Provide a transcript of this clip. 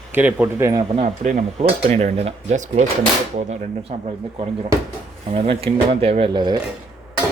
கீரையை போட்டுட்டு என்ன பண்ணால் அப்படியே நம்ம க்ளோஸ் பண்ணிட வேண்டியதான். ஜஸ்ட் க்ளோஸ் பண்ணிட்டு போதும். 2 நிமிஷம் அப்புறம் வந்து குறைஞ்சிரும். நம்ம எல்லாம் கிண்டலாம் தேவையில்லை அது.